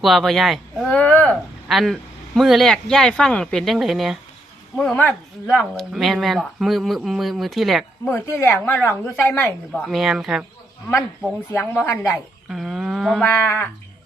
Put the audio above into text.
กว่าบ่ยาย เออ อันมือแรกยายฟังเป็นจังไดเนี่ย มือมาร้อง แม่นแม่นมือที่แรก มือที่แรกมาร้องอยู่ไสไหมนี่บ่ แม่นครับ มันปงเสียงบ่ทันได้ อืม เพราะว่า